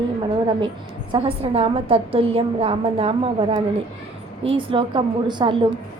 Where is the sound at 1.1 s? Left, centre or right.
Right.